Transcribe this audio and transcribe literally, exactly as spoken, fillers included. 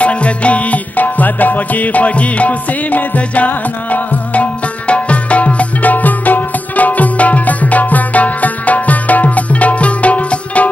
څنګه دي، بد خوږې خوږې کوڅې مې د جانان.